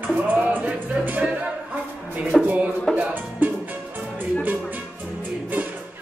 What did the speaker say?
A desesperar. Me importas tú y tú y tú.